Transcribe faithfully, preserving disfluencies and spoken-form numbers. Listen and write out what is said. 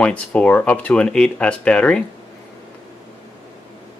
Points for up to an eight S battery.